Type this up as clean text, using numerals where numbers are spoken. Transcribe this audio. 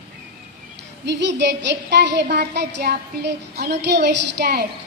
विविधतेत एकता हे भारताचे आपले अनोखे वैशिष्ट्य आहे.